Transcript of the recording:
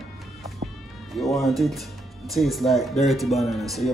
You want it? It tastes like dirty banana, so you